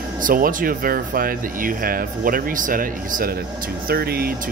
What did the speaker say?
So once you have verified that you have whatever you set it, you set it at 230,